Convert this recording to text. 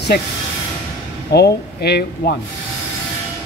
6 0A1.